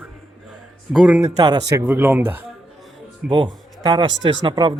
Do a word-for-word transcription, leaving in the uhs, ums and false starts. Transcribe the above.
Górny taras jak wygląda, bo taras to jest naprawdę.